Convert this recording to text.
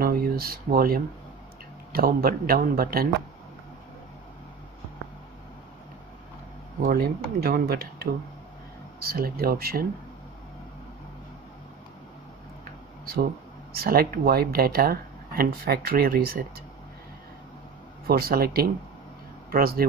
Now use volume down button, volume down button to select the option. So select wipe data and factory reset. For selecting, press the